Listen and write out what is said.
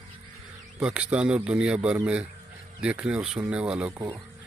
पाकिस्तान और दुनिया भर में देखने और सुनने वालों को।